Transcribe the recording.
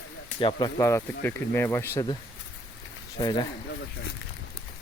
Yapraklar artık dökülmeye başladı. Şöyle.